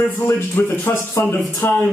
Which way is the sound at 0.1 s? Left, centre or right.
Left.